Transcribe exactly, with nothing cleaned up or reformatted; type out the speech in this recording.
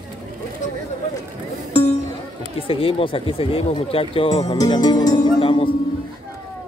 Aquí seguimos, aquí seguimos, muchachos, familia, amigos, aquí estamos.